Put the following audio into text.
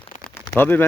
Tabii ben.